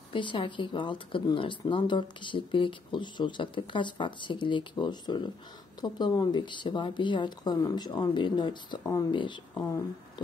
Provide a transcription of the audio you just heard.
5 erkek ve 6 kadın arasından 4 kişilik bir ekip oluşturulacaktır. Kaç farklı şekilde ekip oluşturulur? Toplam 11 kişi var. Bir işaret koymamış. 11'in 4'lüsü 11, 10,